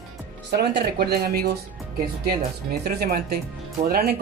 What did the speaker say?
Solamente recuerden, amigos, que en su tienda Suministros Diamante podrán encontrar.